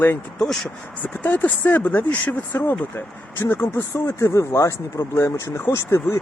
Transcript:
Маленькі тощо, запитайте в себе, навіщо ви це робите? Чи не компенсуєте ви власні проблеми, чи не хочете ви